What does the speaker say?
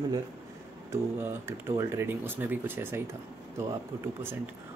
Similar to crypto world trading, उसमें भी कुछ ऐसा ही था। तो आपको 2%